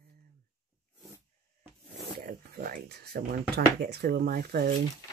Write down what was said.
There we go. Right, someone trying to get through on my phone.